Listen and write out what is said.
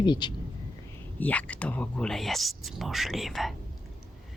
Jak to w ogóle jest możliwe?